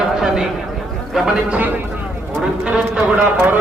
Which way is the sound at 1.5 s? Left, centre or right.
Right.